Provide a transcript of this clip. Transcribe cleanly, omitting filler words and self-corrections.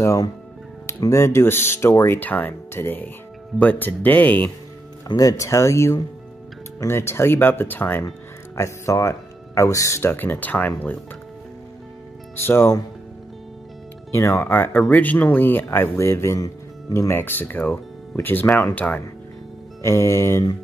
So, I'm going to do a story time today. But today, I'm going to tell you about the time I thought I was stuck in a time loop. So, you know, originally I live in New Mexico, which is mountain time. And